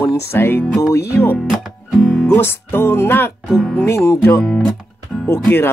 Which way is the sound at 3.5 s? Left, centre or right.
Centre.